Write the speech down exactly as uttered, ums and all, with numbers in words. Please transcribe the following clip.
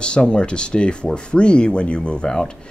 Somewhere to stay for free when you move out.